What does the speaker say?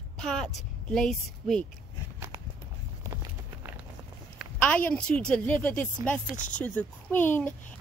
Part lace wig. I am to deliver this message to the Queen.